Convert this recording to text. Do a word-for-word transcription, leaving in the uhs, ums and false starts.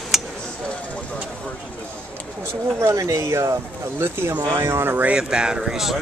So we're running a, uh, a lithium-ion array of batteries.